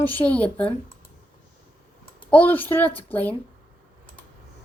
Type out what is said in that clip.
Şey yapın. Oluştura tıklayın.